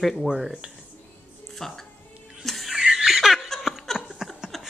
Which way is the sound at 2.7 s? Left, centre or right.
Centre.